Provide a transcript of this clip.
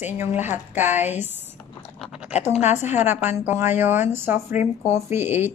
Sa inyong lahat, guys. Itong nasa harapan ko ngayon, Supreme Coffee.